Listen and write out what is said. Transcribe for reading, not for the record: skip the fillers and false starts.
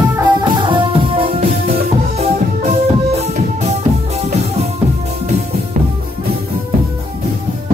(no speech)